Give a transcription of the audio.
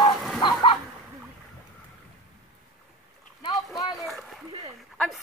No, farther. I'm